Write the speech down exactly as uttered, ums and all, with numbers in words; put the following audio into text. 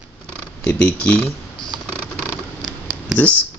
Hibiki. This